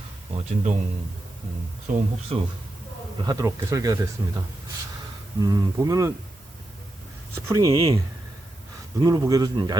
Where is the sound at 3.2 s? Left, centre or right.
Centre.